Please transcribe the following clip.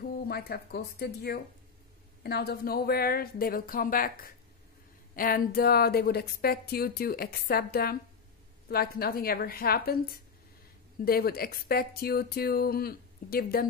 Who might have ghosted you, and out of nowhere they will come back, and they would expect you to accept them like nothing ever happened. They would expect you to give them